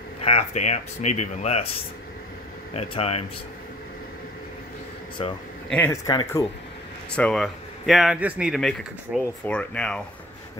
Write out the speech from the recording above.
Half the amps, maybe even less at times. So, and it's kind of cool. So yeah, I just need to make a control for it now.